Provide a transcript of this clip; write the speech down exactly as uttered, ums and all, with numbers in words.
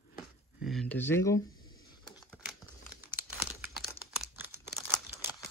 And a Zingle.